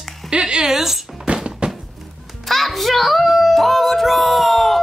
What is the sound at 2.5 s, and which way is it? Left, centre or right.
Music, centre.